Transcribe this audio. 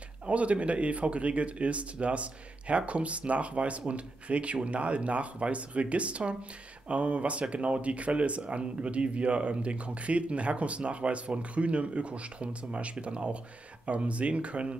Außerdem in der EEV geregelt ist das Herkunftsnachweis- und Regionalnachweisregister, was ja genau die Quelle ist, über die wir den konkreten Herkunftsnachweis von grünem Ökostrom zum Beispiel dann auch sehen können.